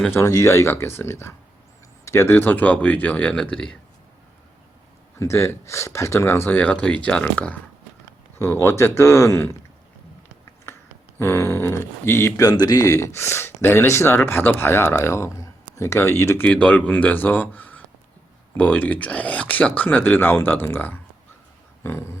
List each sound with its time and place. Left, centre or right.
0.1 s a man's voice: left; by 3.8 s centre
5.2 s a man's voice: left
6.6 s speech: centre
8.6 s a man's voice: left
11.2 s a man's voice: left
12.4 s a man's voice: left
16.4 s speech: centre